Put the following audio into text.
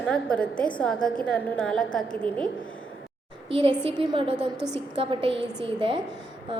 ಚೆನ್ನಾಗಿ ಬರುತ್ತೆ. ಸೊ ಹಾಗಾಗಿ ನಾನು 4 ಹಾಕಿದ್ದೀನಿ. ಈ ರೆಸಿಪಿ ಮಾಡೋದಂತೂ ಸಿಕ್ಕಾಪಟ್ಟೆ ಈಸಿ ಇದೆ.